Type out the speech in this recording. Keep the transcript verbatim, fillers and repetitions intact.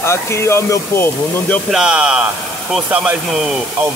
Aqui, ó, meu povo, não deu pra postar mais no ao